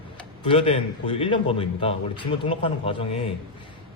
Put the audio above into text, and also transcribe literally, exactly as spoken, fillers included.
부여된 고유 일련 번호입니다. 원래 지문 등록하는 과정에.